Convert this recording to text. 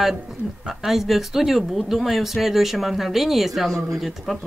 Айсберг Студио, думаю, в следующем обновлении, если оно будет.